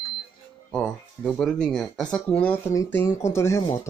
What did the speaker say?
Ó, deu barulhinho. Essa coluna ela também tem controle remoto.